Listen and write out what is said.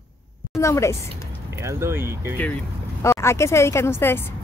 Nombres. Aldo y Kevin. ¿A qué se dedican ustedes?